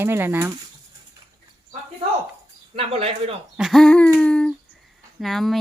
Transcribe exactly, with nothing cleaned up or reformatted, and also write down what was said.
ไหมล่ะน้ำ ปักที่โทน้ำบ่ไหลครับพี่น้อง น้ำไม่